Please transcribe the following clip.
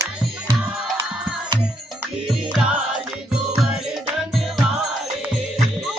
Giriraj Govardhan वाले।